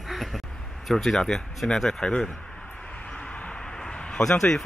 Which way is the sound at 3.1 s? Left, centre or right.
Left.